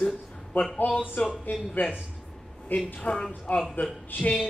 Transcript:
But also invest in terms of the change.